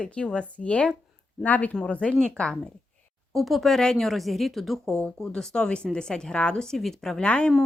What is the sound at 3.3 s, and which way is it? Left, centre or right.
Speech, centre.